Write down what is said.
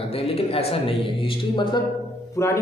हैं, लेकिन ऐसा नहीं है। हिस्ट्री मतलब पुरानी।